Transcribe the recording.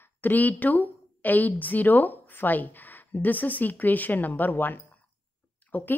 32805. This is equation number 1. Okay.